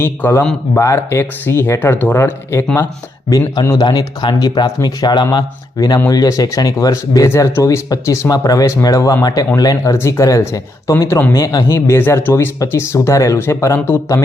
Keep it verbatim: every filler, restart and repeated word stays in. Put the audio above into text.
કલમ બાર એક સી હેઠળ ધોરણ એકમાં બિન અનુદાનિત ખાનગી પ્રાથમિક શાળામાં વિનામૂલ્યે શૈક્ષણિક વર્ષ બે હજાર ચોવીસ પચીસમાં પ્રવેશ મેળવવા માટે ઓનલાઈન અરજી કરેલ છે. તો મિત્રો, મેં અહીં બે હજાર ચોવીસ પચીસ સુધારેલું છે, પરંતુ તમે.